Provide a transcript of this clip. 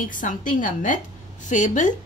Make something a myth, fable,